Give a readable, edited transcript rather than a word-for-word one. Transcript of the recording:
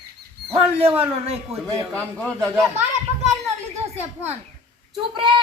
Phone લેવાનો નહીં કોઈ. તમે એક કામ કરો દાદા. મારા પગારનો લીધો છે ફોન. ચૂપ રે.